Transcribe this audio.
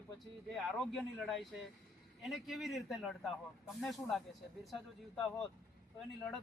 પછી જે આરોગ્યની લડાઈ છે એને કેવી રીતે લડતા હોત? તમને શું લાગે છે, બિરસા જો જીવતા હોત તો એની લડત?